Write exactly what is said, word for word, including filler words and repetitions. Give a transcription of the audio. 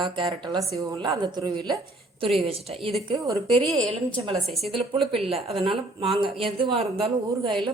கேரட்டெல்லாம் சீவுவோம்ல, அந்த துருவியில் துருவி வச்சுட்டேன். இதுக்கு ஒரு பெரிய எலுமிச்சம்பழ சைஸ், இதில் புளிப்பு இல்லை, அதனால் மாங்காய் எதுவாக இருந்தாலும் ஊறுகாயில்.